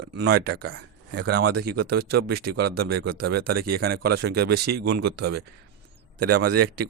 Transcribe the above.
9 টাকা। এখন আমাদের কী করতে হবে? 24টি কলার দাম বের করতে হবে। তাহলে কি এখানে কলার সংখ্যা বেশি, গুণ করতে হবে। তাহলে আমাদের একটি